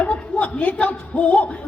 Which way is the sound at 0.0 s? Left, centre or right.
Left.